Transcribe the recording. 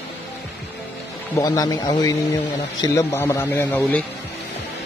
Bukan naming ahoyin yung silom, baka marami na nahuli.